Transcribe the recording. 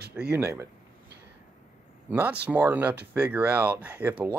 you name it. Not smart enough to figure out if the